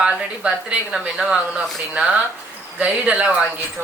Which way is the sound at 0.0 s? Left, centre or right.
Centre.